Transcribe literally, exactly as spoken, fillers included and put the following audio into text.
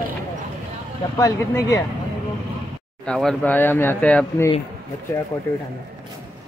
चप्पल कितने की है? टावर पे आए हम यहाँ से अपनी बच्चे का कोटी उठाने।